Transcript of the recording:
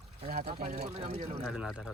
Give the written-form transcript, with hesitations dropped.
হাতে। আরে না, দাঁড়াও।